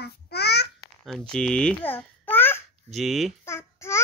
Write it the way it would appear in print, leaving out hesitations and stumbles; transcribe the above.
जी जी।